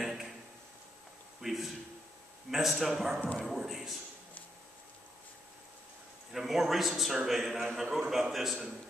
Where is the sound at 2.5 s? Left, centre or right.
Centre.